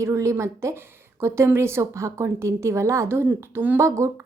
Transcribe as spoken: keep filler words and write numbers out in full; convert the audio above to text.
ಈರುಳ್ಳಿ ಮತ್ತು ಕೊತ್ತಂಬರಿ ಸೊಪ್ಪು ಹಾಕ್ಕೊಂಡು ತಿಂತೀವಲ್ಲ, ಅದು ತುಂಬ ಗುಡ್.